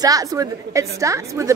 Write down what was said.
It starts with the